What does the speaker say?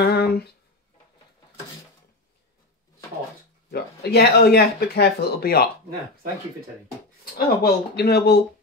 It's hot. Yeah, oh yeah, be careful, it'll be hot. No, thank you for telling me. Oh, well, you know, well,